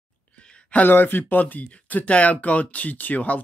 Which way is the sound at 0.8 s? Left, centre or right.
Left.